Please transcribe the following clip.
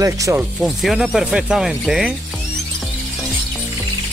Lexol funciona perfectamente, ¿eh?